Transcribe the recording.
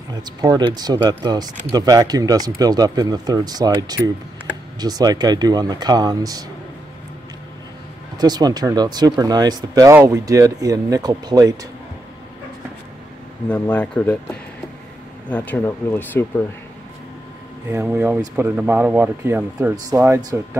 It's ported so that the vacuum doesn't build up in the third slide tube, just like I do on the Conns. But this one turned out super nice. The bell we did in nickel plate and then lacquered it. That turned out really super. And we always put a Amada water key on the third slide so it